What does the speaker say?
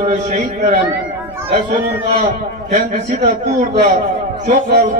Şehit veren ve sonunda kendisi de burada çok arzu.